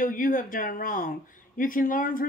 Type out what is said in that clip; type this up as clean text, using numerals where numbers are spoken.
You have done wrong. You can learn from